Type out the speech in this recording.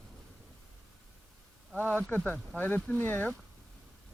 Aa, hakikaten. Hayrettin niye yok?